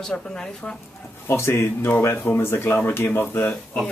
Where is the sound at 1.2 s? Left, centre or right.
Left.